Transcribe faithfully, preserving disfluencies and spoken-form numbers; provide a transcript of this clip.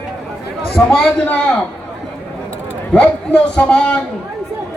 સમાજના રત્ન સમાન.